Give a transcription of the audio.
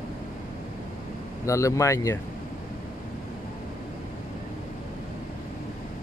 L'Allemagne.